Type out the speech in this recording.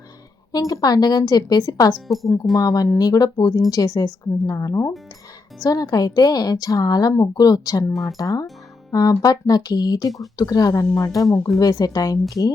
ఇంక పండగని చెప్పేసి పసుపు, కుంకుమ అవన్నీ కూడా పూజించేసేసుకుంటున్నాను. సో, నాకైతే చాలా ముగ్గులు వచ్చనమాట. బట్ నాకు ఏది గుర్తుకు రాదనమాట ముగ్గులు వేసే టైంకి.